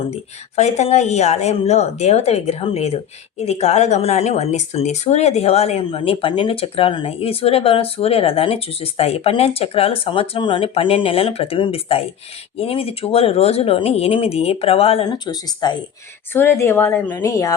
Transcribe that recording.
ఉంది. ఫలితంగా ఈ ఆలయంలో దేవత విగ్రహం లేదు. ఇది కాలగమనాన్ని వర్ణిస్తుంది. సూర్య దేవాలయంలోని 12 చక్రాలున్నాయి. ఇవి సూర్యభవనం సూర్య రథాన్ని సూచిస్తాయి. 12 చక్రాలు సంవత్సరంలోని 12 నెలలను ప్రతిబింబిస్తాయి. 8 చువ్వలు రోజులోని 8 ప్రవాలను సూచిస్తాయి. సూర్య దేవాలయంలోని